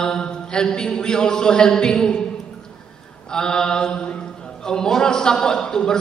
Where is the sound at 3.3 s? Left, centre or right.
Centre.